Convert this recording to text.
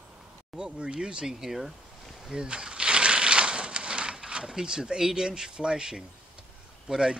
What we're using here is a piece of 8-inch flashing. What I